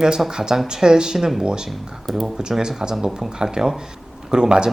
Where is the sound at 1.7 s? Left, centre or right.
Centre.